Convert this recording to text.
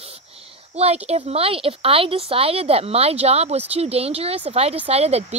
Like, if I decided that my job was too dangerous, if I decided that